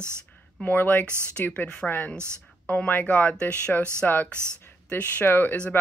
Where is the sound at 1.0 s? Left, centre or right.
Right.